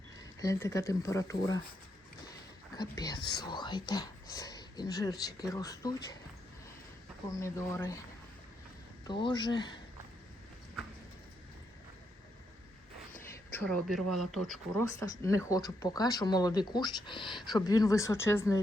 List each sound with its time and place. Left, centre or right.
0.3 s speech: centre
2.7 s speech: centre
7.3 s speech: centre
9.2 s speech: centre
13.1 s a sound: centre
14.1 s speech: centre
14.8 s speech: centre